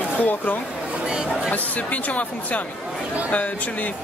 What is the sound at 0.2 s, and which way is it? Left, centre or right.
Speech, left.